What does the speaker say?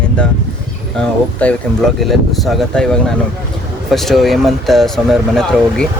ಇಂದ ಹೋಗ್ತಾ ಇವತ್ತಿನ ಬ್ಲಾಗ್ ಎಲ್ಲರಿಗೂ ಸ್ವಾಗತ. ಇವಾಗ ನಾನು ಫಸ್ಟು ಹೇಮಂತ್ ಸ್ವಾಮಿಯವ್ರ ಮನೆ ಹತ್ರ ಹೋಗಿ.